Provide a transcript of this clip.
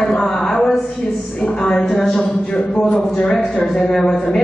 I was his international board of directors, and I was a